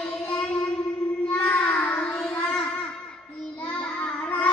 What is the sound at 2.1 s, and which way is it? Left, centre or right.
Child singing, centre.